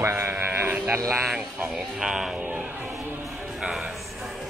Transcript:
มา ด้านล่างของทาง